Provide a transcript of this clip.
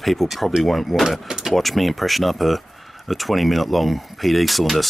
People probably won't want to watch me impression up a 20-minute long PD cylinder.